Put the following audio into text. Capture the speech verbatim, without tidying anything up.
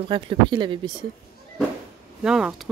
Bref, le prix, il avait baissé. Là, on a retrouvé.